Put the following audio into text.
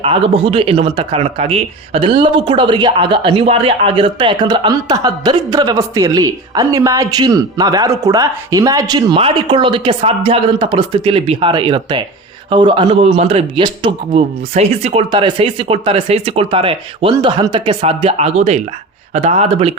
ಆಗಬಹುದು ಎನ್ನುವಂಥ ಕಾರಣಕ್ಕಾಗಿ ಅದೆಲ್ಲವೂ ಕೂಡ ಅವರಿಗೆ ಆಗ ಅನಿವಾರ್ಯ ಆಗಿರುತ್ತೆ. ಯಾಕಂದ್ರೆ ಅಂತಹ ದರಿದ್ರ ವ್ಯವಸ್ಥೆಯಲ್ಲಿ, ಅನ್ಇಮ್ಯಾಜಿನ್, ನಾವ್ಯಾರು ಕೂಡ ಇಮ್ಯಾಜಿನ್ ಮಾಡಿಕೊಳ್ಳೋದಕ್ಕೆ ಸಾಧ್ಯ ಆಗದಂಥ ಪರಿಸ್ಥಿತಿಯಲ್ಲಿ ಬಿಹಾರ ಇರುತ್ತೆ. ಅವರು ಅನುಭವ ಅಂದರೆ ಎಷ್ಟು ಸಹಿಸಿಕೊಳ್ತಾರೆ, ಸಹಿಸಿಕೊಳ್ತಾರೆ, ಸಹಿಸಿಕೊಳ್ತಾರೆ, ಒಂದು ಹಂತಕ್ಕೆ ಸಾಧ್ಯ ಆಗೋದೇ ಇಲ್ಲ. ಅದಾದ ಬಳಿಕ.